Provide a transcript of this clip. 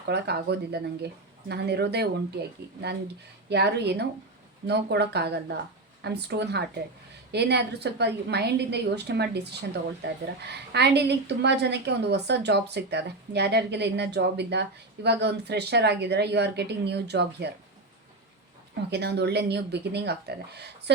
ಆಗೋದಿಲ್ಲ ನನಗೆ, ನಾನಿರೋದೇ ಒಂಟಿಯಾಗಿ, ನನಗೆ ಯಾರು ಏನೂ ನೋವು ಕೊಡೋಕ್ಕಾಗಲ್ಲ. I am stone hearted. ಏನೇ ಆದರೂ ಸ್ವಲ್ಪ ಮೈಂಡಿಂದ ಯೋಚನೆ ಮಾಡಿ ಡಿಸಿಷನ್ ತೊಗೊಳ್ತಾ ಇದ್ದೀರಾ. ಆ್ಯಂಡ್ ಇಲ್ಲಿ ತುಂಬ ಜನಕ್ಕೆ ಒಂದು ಹೊಸ ಜಾಬ್ ಸಿಗ್ತದೆ. ಯಾರ್ಯಾರಿಗೆಲ್ಲ ಇನ್ನೂ ಜಾಬ್ ಇಲ್ಲ, ಇವಾಗ ಒಂದು ಫ್ರೆಷರ್ ಆಗಿದ್ದಾರೆ, you are getting new job here, ಓಕೆನಾ? ಒಂದು ಒಳ್ಳೆ ನ್ಯೂ ಬಿಗಿನಿಂಗ್ ಆಗ್ತದೆ. ಸೊ.